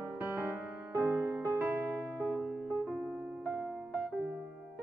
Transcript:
(no speech)